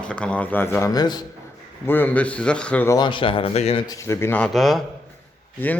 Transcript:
Kanal izləyicilərimiz. Bu gün biz sizə Xırdalan şəhərində yeni tikili binada yeni.